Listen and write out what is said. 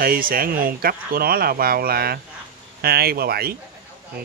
Thì sẽ nguồn cấp của nó là vào là 2 và 7. Nguồn.